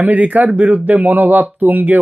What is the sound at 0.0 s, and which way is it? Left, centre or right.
Speech, right.